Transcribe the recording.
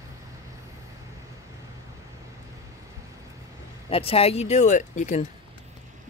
That's how you do it. You can